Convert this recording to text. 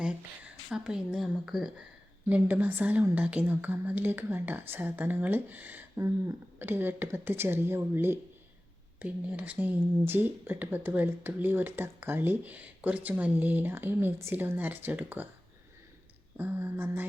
അപ്പോൾ ഇന്ന് നമുക്ക് ഞണ്ട് മസാല ഉണ്ടാക്കി നോക്കാം. അതിലേക്ക് വേണ്ട സാധനങ്ങൾ ഒരു 8-10 ചെറിയ ഉള്ളി, പിന്നെ ഒരു കഷ്ണം ഇഞ്ചി, 8-10 വെളുത്തുള്ളി, ഒരു തക്കാളി, കുറച്ച് മല്ലിയില. ഈ മിക്സിയിലൊന്ന് അരച്ചെടുക്കുക. നന്നായി.